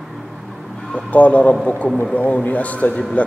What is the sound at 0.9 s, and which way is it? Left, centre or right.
A man's voice, left.